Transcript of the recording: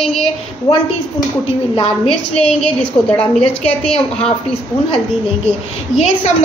लेंगे, 1 टीस्पून कुटी हुई लाल मिर्च लेंगे जिसको दड़ा मिर्च कहते हैं, हाफ टी स्पून हल्दी लेंगे। ये सब।